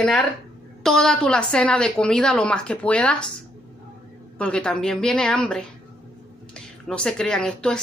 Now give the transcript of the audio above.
Llenar toda tu alacena de comida lo más que puedas, porque también viene hambre. No se crean, esto es